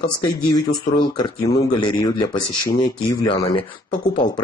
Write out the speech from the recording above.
9 устроил картинную галерею для посещения киевлянами. Покупал.